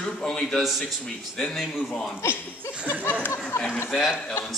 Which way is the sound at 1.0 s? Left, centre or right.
Centre.